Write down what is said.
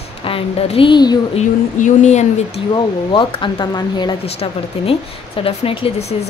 And reunion with your work ಅಂತ ನಾನು ಹೇಳೋಕ್ಕೆ ಇಷ್ಟಪಡ್ತೀನಿ. So definitely this is.